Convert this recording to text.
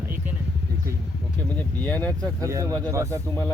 एकही नाही. एकही नाही. ओके, म्हणजे बियाण्याचा खर्च वजा बियाणं, बस. जाता तुम्हाला.